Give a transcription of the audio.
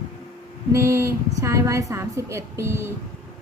เน ชายวัย 31 ปี